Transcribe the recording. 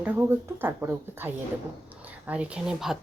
হোক একটু, তারপরে ওকে খাইয়ে দেবো। আর এখানে ভাত।